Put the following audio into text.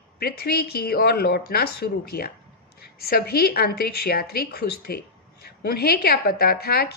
पृथ्वी की ओर लौटना शुरू किया। सभी अंतरिक्ष यात्री खुश थे। उन्हें क्या पता था।